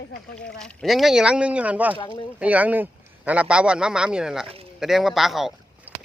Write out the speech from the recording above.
ยังอีกหลังหนึงอยู่หันพ่อ หลังนึง ยังอีกหลังหนึงนั่นล่ะปลาบ่อนมาหมามีนั่นล่ะแสดงว่าปลาเขา